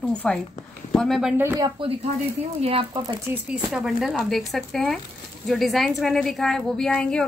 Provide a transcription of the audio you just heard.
25। और मैं बंडल भी आपको दिखा देती हूँ। ये आपका 25 पीस का बंडल आप देख सकते हैं। जो डिज़ाइंस मैंने दिखाया है वो भी आएंगे और।